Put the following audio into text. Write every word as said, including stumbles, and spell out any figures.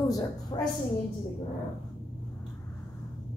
Toes are pressing into the ground.